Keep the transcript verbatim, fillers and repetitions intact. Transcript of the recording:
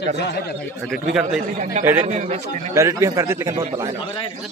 Edit भी करते, edit edit भी हम करते, लेकिन बहुत बलाए।